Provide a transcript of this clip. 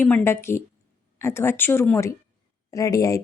ಮಂಡಕ್ಕಿ ಅಥವಾ ಚುರುಮುರಿ ರೆಡಿ ಆಯಿತು.